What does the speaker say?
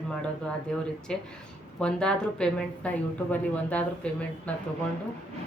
ಮಾಡೋದು ಆ ದೇವ್ರ ಇಚ್ಛೆ. ಒಂದಾದರೂ ಪೇಮೆಂಟ್ನ ಯೂಟ್ಯೂಬಲ್ಲಿ ಒಂದಾದರೂ ಪೇಮೆಂಟ್ನ ತೊಗೊಂಡು.